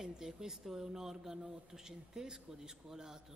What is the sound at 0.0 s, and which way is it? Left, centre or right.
A man's voice, centre.